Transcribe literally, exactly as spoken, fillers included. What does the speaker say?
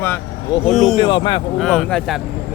ว่า โอ้คนลุกได้ว่ามากผมบอกอาจารย์